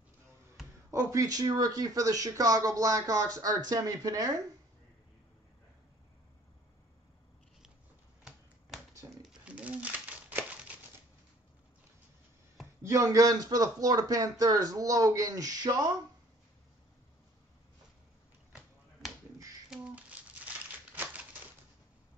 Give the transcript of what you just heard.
O-Pee-Chee rookie for the Chicago Blackhawks, Artemi Panarin. Artemi Panarin. Young Guns for the Florida Panthers, Logan Shaw. Logan Shaw.